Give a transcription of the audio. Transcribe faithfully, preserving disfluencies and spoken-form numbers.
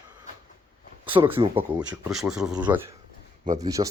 сорок сім упаковочок прийшлось розгружати на дві частини.